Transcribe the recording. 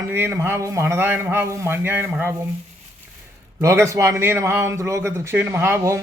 மானினே நம ஓம் மானதாய நம ஓம் மான்யாய நம ஓம் லோகஸ்வாமினே நம ஓம் திரிலோகதிருக்ஷே நம ஓம்.